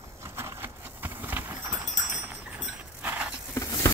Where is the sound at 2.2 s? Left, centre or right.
Right.